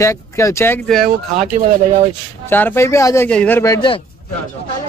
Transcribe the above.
Check जो है वो खा के पता लगेगा भाई। चारपाई पे आ जाए क्या, इधर बैठ जाए?